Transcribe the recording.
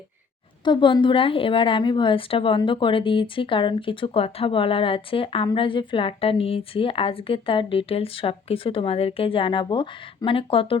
তো বন্ধুরা, এবার আমি ভয়েসটা বন্ধ করে দিয়েছি, কারণ কিছু কথা বলার আছে। আমরা যে ফ্ল্যাটটা নিয়েছি আজকে তার ডিটেলস সব কিছু তোমাদেরকে জানাবো, মানে কত।